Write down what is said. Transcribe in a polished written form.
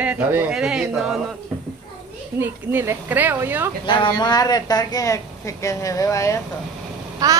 Está bien, no, ni les creo yo. La vamos a retar que se beba eso. Ah.